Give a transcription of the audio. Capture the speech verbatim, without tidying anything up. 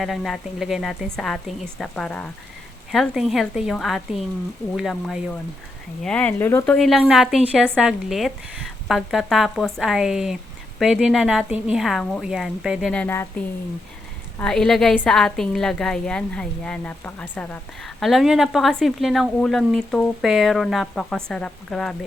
Lang natin, ilagay natin sa ating isda para healthy healthy yung ating ulam ngayon. Ayan, lulutuin lang natin siya saglit. Pagkatapos ay pwede na natin ihango yan. Pwede na natin uh, ilagay sa ating lagayan. Ayan, napakasarap. Alam nyo, napakasimple ng ulam nito pero napakasarap. Grabe.